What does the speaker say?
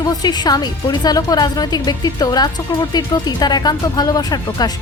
শুভশ্রীর স্বামী, পরিচালক ও রাজনৈতিক ব্যক্তিত্ব রাজ চক্রবর্তীর প্রতি তার একান্ত ভালোবাসার প্রকাশ।